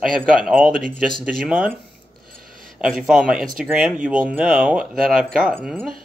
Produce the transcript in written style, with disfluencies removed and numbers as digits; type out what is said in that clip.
I have gotten all the Digidestined Digimon. If you follow my Instagram, you will know that I've gotten